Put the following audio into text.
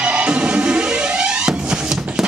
(no speech)